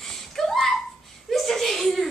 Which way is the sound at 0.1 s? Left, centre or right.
Centre.